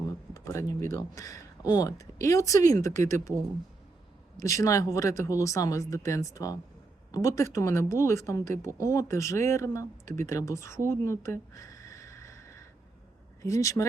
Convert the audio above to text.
В попередньому відео. От. І оце він такий, типу, починає говорити голосами з дитинства. Або тих, хто мене булив, там, типу, о, ти жирна, тобі треба схуднути. І він чмире.